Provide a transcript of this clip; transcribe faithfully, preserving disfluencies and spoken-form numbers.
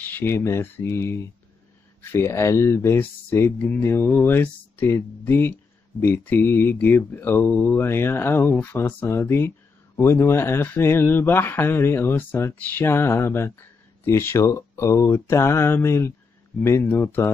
مثيل. في قلب السجن ووسط الضيق بتيجي بقوة يا أوفى صديق، ونوقف البحر قصاد شعبك تشق وتعمل منه طريق.